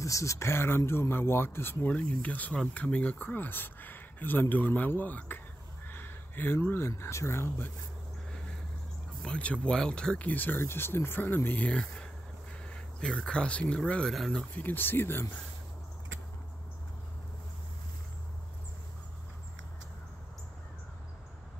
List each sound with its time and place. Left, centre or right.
0.0 s speech: left
1.9 s speech: left
9.2 s speech: centre
14.5 s speech: left